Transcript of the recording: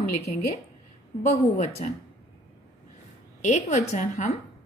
हम लिखेंगे बहुवचन। एक वचन हम।